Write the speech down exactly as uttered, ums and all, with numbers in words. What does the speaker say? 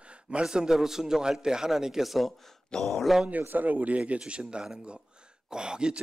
말씀대로 순종할 때 하나님께서 놀라운 역사를 우리에게 주신다는 거 꼭 잊지.